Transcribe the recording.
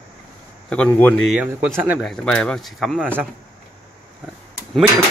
Thế còn nguồn thì em sẽ cuốn sẵn em để cho bài bác chỉ cắm là xong. Mic.